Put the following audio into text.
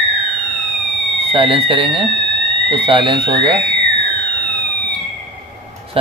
Silence करेंगे तो silence होगा।